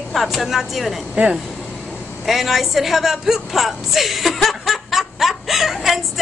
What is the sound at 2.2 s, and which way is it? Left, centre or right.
A woman's voice, centre.